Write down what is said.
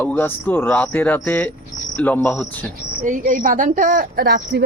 লাউ গাছ তো রাতে রাতে লম্বা হচ্ছে। এই বাদামটা রাত্রি।